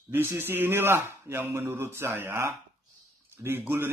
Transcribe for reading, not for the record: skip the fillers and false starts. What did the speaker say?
Di sisi inilah yang menurut saya digulir.